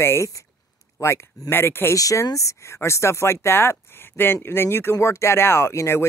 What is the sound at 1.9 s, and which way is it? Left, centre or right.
Speech, left.